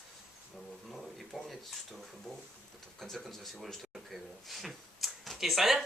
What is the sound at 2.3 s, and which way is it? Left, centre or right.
Speech, centre.